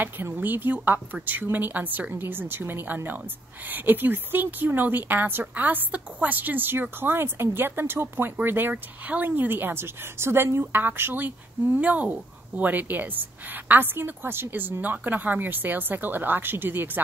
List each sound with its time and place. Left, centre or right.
0.0 s speech: right